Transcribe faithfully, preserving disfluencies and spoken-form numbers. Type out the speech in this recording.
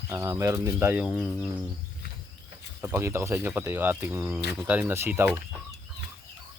Ah, meron din tayong papakita ko sa inyo pati yung ating tanim na sitaw.